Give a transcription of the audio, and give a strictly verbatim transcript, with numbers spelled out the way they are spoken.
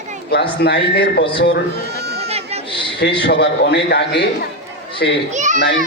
Class নাইনের বছর শেষ হবার অনেক আগে সে নাইন।